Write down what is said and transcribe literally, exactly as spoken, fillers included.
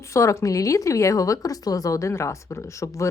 сорок мілілітрів я його використала за один раз, щоб ви